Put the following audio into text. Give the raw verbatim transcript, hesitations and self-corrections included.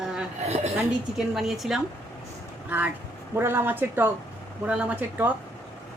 Handi chicken বানিয়েছিলাম, আর মোরালা মাছের টক, মোরালা মাছের টক।